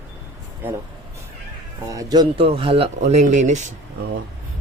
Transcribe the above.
Yan o. John to huling linis. Oo.